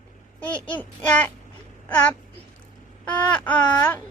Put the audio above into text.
47 กับ ออ